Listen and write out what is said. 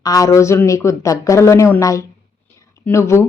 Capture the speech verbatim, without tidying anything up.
ఆ రోజులు నీకు దగ్గరలోనే ఉన్నాయి. నువ్వు.